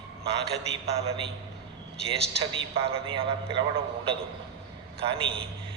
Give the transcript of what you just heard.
మాఘదీపాలని, జ్యేష్ఠ దీపాలని అలా పిలవడం ఉండదు. కానీ